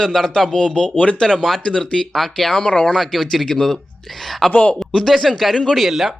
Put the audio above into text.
നടത്താൻ പോകുമ്പോൾ ഒരുത്തനെ മാറ്റി നിർത്തി ആ ക്യാമറ ഓണാക്കി വെച്ചിരിക്കുന്നത്. അപ്പോൾ ഉദ്ദേശം കരിങ്കൊടിയല്ല.